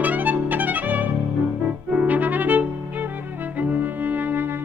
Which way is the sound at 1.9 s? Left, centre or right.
Right.